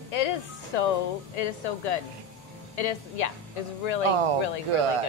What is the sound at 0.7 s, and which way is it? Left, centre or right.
Speech, left.